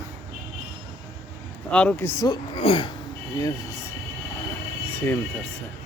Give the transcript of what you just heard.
আরও কিছু সিম ধরছে।